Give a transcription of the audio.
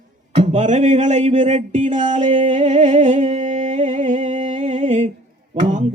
பறவைகளை விரட்டினாலே.